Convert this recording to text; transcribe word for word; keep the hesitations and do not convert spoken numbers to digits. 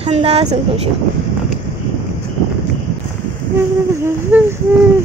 Thanda se wng tongsio.